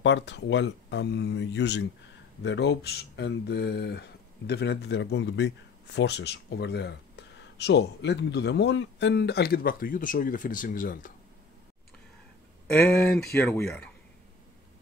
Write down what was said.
Part while I'm using the ropes, and definitely there are going to be forces over there. So let me do them all and I'll get back to you to show you the finishing result. And here we are.